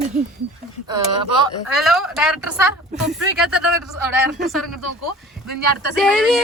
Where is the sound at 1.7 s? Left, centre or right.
Centre.